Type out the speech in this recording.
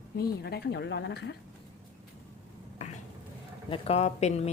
นี่เราได้ข้าวเหนียวร้อนๆแล้วนะคะ แล้วก็เป็นเม